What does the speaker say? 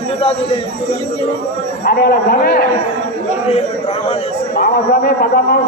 కానీ అలా స్వామి, రామస్వామి పదమ్మ.